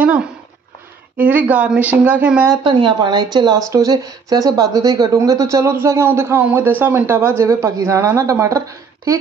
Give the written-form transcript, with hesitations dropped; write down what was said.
ना, एह् जेह्ड़ी गार्निशिंग आ कि मैं धनिया पाना इच लास्ट च, से असें बाद ते ही कटूंगे। तो चलो तुसें गी अ'ऊं दिखाऊंगा 10 मिंटां बाद जेल्लै पकी जाना ना टमाटर, ठीक।